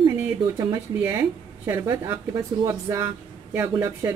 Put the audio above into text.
मैंने 2 चम्मच लिया है शरबत। आपके पास रूह अफ़ज़ा या गुलाब।